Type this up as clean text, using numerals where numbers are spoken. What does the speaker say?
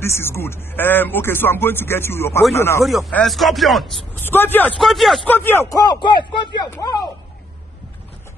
This is good. Okay, so I'm going to get you your partner now. Hurry up. Scorpion! Scorpion, Scorpion, Scorpion, go, go, Scorpion, go.